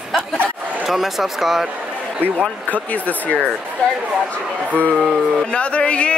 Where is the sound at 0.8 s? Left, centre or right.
Centre.